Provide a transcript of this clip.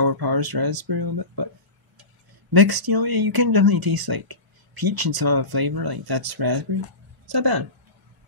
Overpowers raspberry a little bit, but mixed, you know, you can definitely taste like peach and some other flavor, like that's raspberry. It's not bad.